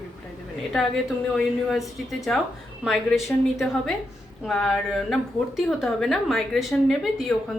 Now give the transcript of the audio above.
Reply দেবেন। এটা আগে তুমি ওই ইউনিভার্সিটিতে যাও, মাইগ্রেশন নিতে হবে, আর না ভর্তি হতে হবে না, মাইগ্রেশন নেবে, দিয়ে ওখান।